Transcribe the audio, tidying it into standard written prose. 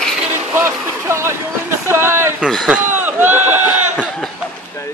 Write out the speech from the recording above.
Getting past the car, you're insane!